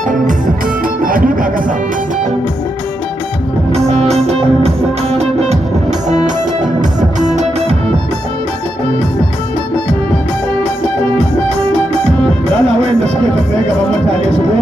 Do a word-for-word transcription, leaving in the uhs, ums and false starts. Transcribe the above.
A duka ƙasa. Lala wayanda suke tsaye gaban mutane su.